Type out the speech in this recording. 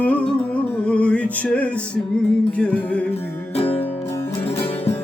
içesim gelir.